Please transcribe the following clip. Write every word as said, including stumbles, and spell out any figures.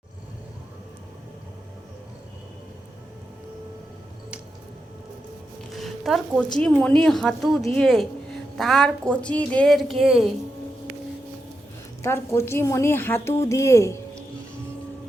তার কচি মণি হাতু দিয়ে, তার কচিদেরকে, তার কচি মণি হাতু দিয়ে।